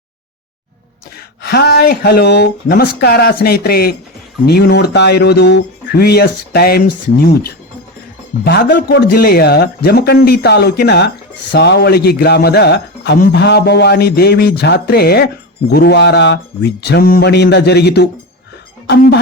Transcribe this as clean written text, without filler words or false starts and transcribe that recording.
Hi, hello, ನಮಸ್ಕಾರ ಸ್ನೇಹಿತರೆ, ನೀವು ನೋಡ್ತಾ ಇರೋದು US times news. Bagalkot ಜಿಲ್ಲೆಯ ಜಮಖಂಡಿ ತಾಲೂಕಿನ ಸಾವಳಗಿ ಗ್ರಾಮದ ಅಂಬಾಭವಾನಿ ದೇವಿ ಜಾತ್ರೆ ಗುರುವಾರ ವಿಜೃಂಭಣೆಯಿಂದ ಜರುಗಿತು. ಅಂಬಾ.